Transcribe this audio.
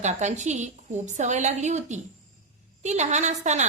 काकांची खूप सवय लागली होती. ती लहान असताना.